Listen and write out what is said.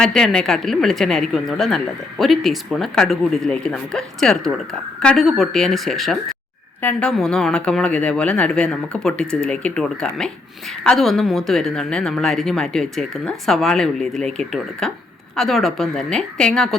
മറ്റേ എണ്ണയെക്കാട്ടിലും വെളിച്ചെണ്ണ ആയിരിക്കും ഒന്നുകൂടെ നല്ലത്. 1 ടീസ്പൂണ് കടുക് കൂടി ഇതിലേക്ക് നമുക്ക് ചേർത്ത് കൊടുക്കാം. കടുക് പൊട്ടിയതിന് ശേഷം രണ്ടോ മൂന്നോ ഉണക്കമുളക് ഇതേപോലെ നടുവേ നമുക്ക് പൊട്ടിച്ചതിലേക്ക് ഇട്ട് കൊടുക്കാമേ. അതും ഒന്ന് മൂത്ത് വരുന്നുണ്ടെങ്കിൽ നമ്മൾ അരിഞ്ഞു മാറ്റി വെച്ചേക്കുന്ന സവാള ഉള്ളി ഇതിലേക്ക് ഇട്ട് കൊടുക്കാം. അതോടൊപ്പം തന്നെ തേങ്ങാക്കൊത്ത്.